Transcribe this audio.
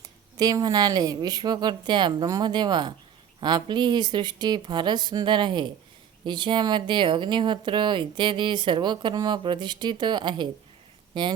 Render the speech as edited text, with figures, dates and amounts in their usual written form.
ते म्हणाले, विश्वकर्त्या ब्रह्मदेवा, आपली ही सृष्टी फारच सुंदर आहे. हिच्यामध्ये अग्निहोत्र इत्यादी सर्व कर्म प्रतिष्ठित आहेत.